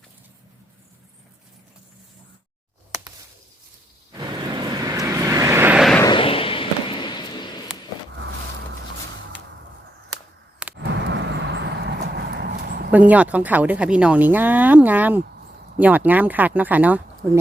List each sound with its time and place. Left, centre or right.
4.1 s vehicle: centre
6.0 s a sound: centre
10.8 s vehicle: right
12.9 s speech: centre